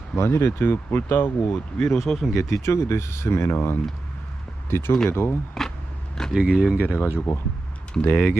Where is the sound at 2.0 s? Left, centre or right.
Centre.